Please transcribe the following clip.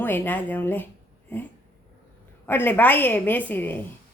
હું એ ના જાઉં લે, હે. એટલે ભાઈએ બેસી રહે.